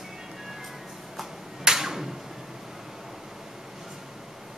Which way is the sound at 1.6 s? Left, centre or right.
Centre.